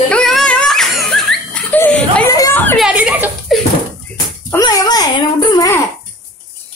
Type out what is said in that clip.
ஐயோ, அம்மா அம்மா, என்னை விட்டுருமே.